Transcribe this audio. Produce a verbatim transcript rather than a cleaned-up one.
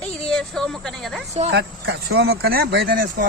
ఇది షో ముక్కనే కదా? షో మొక్కనే బయటనే వేసుకోవాలి.